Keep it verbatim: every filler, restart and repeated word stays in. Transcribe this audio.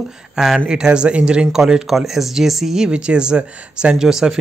And it has an engineering college called S J C E, which is uh, Saint Joseph.